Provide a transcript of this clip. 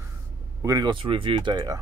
We're going to go to review data.